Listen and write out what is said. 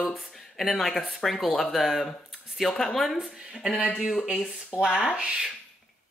And then like a sprinkle of the steel cut ones. And then I do a splash.